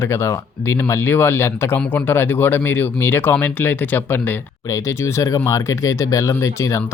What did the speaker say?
కదా, దీన్ని మళ్ళీ వాళ్ళు ఎంత అమ్ముకుంటారో అది కూడా మీరే కామెంట్లో అయితే చెప్పండి. ఇప్పుడైతే చూసారుగా మార్కెట్కి అయితే బెల్లం తెచ్చి ఇదంతా.